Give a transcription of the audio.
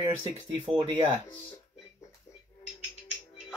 64 DS.